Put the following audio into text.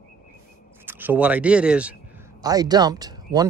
So what I did is I dumped one